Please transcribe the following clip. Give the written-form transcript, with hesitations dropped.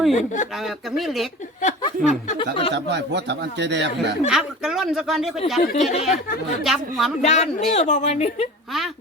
แล้วก็มีเหล็ก จับก็จับน้อยผัวจับอันเจแดงน่ะ เอากระล่นซะก่อนที่เขาจับเจเดจับหัวมัน ด้านมือบอกวันนี้ ฮะ